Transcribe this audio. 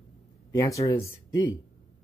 The answer is D.